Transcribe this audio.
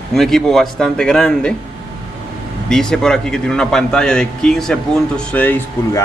Un equipo bastante grande. Dice por aquí que tiene una pantalla de 15.6 pulgadas.